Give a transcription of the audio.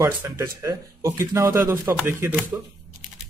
Percentage है वो कितना होता है दोस्तों, आप देखिए दोस्तों।